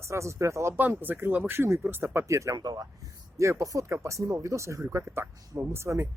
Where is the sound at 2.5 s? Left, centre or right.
Right.